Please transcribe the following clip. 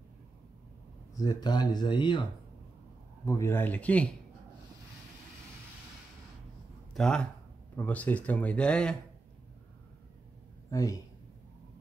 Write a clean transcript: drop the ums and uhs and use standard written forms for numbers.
Os detalhes aí, ó. Vou virar ele aqui, tá? Para vocês terem uma ideia. Aí.